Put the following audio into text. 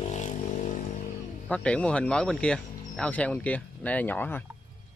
Phát triển mô hình mới bên kia, cái ao sen bên kia, đây là nhỏ thôi.